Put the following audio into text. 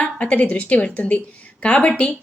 అతడి దృష్టి వెళ్తుంది. కాబట్టి.